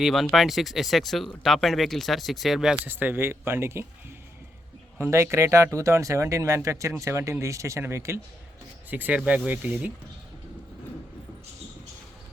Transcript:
ఇది 1.6 SX top end vehicle sir. Six air bags వస్తాయి బండికి. Hyundai Creta, 2017 manufacturing, 17 registration vehicle, six air bag vehicle ఇది.